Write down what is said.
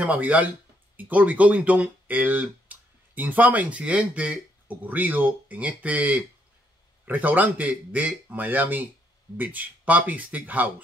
Masvidal y Colby Covington, el infame incidente ocurrido en este restaurante de Miami Beach, Papi Steakhouse.